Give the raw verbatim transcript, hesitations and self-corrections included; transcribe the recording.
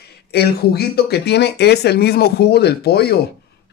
El juguito que tiene es el mismo jugo del pollo.